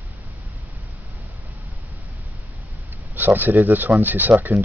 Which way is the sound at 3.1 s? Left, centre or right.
Right.